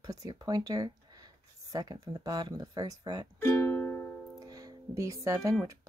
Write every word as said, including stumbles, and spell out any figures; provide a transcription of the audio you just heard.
Puts your pointer second from the bottom of the first fret. B seven, which